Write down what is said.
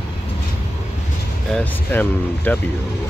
SMW.